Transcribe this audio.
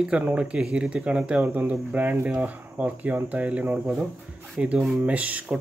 Speaker ನೋಡೋಕ್ಕೆ ಈ ರೀತಿ ಕಾಣುತ್ತೆ. ಅವ್ರದ್ದೊಂದು ಬ್ರ್ಯಾಂಡ್ ಆರ್ಕಿಯೋ ಅಂತ ಇಲ್ಲಿ ನೋಡ್ಬೋದು. ಇದು ಮೆಶ್.